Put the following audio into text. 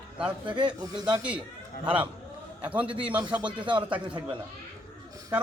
তার থেকে উকিল দেওয়া কি হারাম। এখন যদি ইমাম সাহেব বলতেছে আমার চাকরি থাকবে না। কারণ।